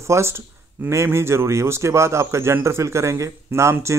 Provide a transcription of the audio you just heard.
First name ही ज़रूरी है। उसके बाद आपका जेंडर फिल करेंगे, नाम चेंज।